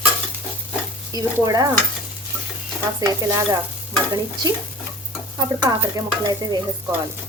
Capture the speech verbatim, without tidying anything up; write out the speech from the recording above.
ఇవి కూడా కాసేపు ఇలాగా మగ్గనిచ్చి అప్పుడు కాకరకాయ ముక్కలు అయితే వేసేసుకోవాలి.